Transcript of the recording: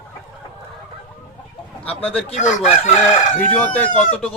আপনাদের কি বলবো, আসলে ভিডিওতে কতটুকু।